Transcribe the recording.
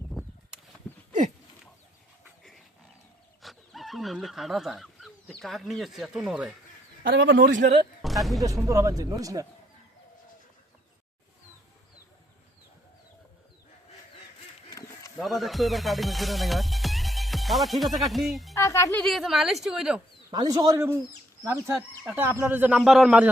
এত নড়লে কাটা যায়, যে কাঠ নিয়ে এসছে এত নড়ে। আরে বাবা নড়িস না রে, কাটনিটা সুন্দর হবে যে, নড়িস না। বাবা দেখতো এবার কাটিং হয়েছে না নাই হয়। বাবা ঠিক আছে কাটনি। কাটনি ঠিক আছে, মালিশ ঠিক হয়ে দাও। মালিশও করে নেবো নাবিদ স্যার, একটা আপনার ওই যে নাম্বার ওয়ান মালিশ।